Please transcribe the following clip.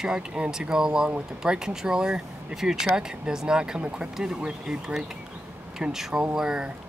Truck, and to go along with the brake controller. If your truck does not come equipped with a brake controller.